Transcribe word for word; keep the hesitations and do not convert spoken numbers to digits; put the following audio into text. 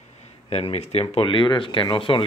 En mis tiempos libres, que no son